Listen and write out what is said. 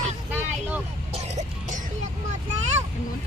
ได้ลูก เปียกหมดแล้ว